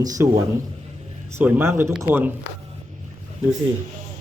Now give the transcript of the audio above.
สวน สวยมากเลยทุกคน ดูสิ